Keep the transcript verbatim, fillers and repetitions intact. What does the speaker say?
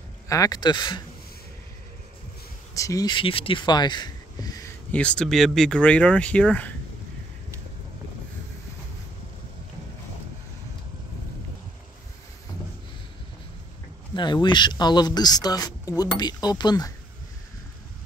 Active T fifty-five. Used to be a big radar here. I wish all of this stuff would be open.